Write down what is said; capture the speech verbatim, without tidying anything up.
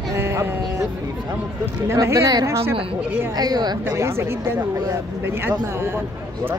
آه، إنما هي ربنا ملهاش شبه. يرحمهم. هي أيوة. متميزة جدا وبني ادمه.